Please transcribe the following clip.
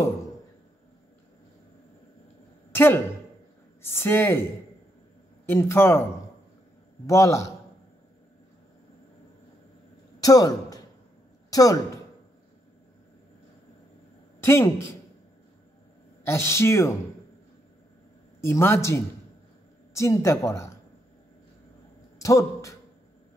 Tell, say, inform, বলা। Told, told. Think, assume, imagine, চিন্তা করা। Thought.